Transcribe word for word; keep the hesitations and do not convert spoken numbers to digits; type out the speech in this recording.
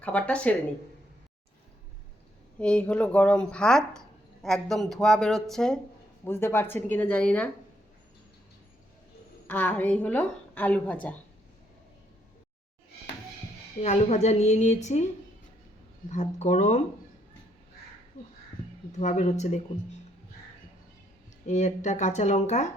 খাবারটা সেরে নিই। এই হলো গরম ভাত, একদম ধোয়া বেরোচ্ছে, বুঝতে পারছেন কিনা জানি না। আর এই হলো আলু ভাজা। এই আলু ভাজা নিয়ে নিয়েছি, ভাত গরম, ধোয়া বেরোচ্ছে দেখুন। এই একটা কাঁচা লঙ্কা।